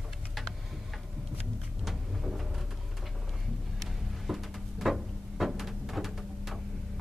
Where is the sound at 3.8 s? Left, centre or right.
Centre.